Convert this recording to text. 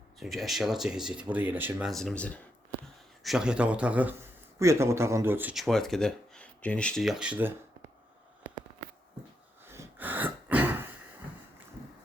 Çünki əşyalar cehizlidir. Burada yerləşir mənzilimizin uşaq yataq otağı. Bu yataq otağının da ölçüsü kifayət qədər genişdir, yaxşıdır.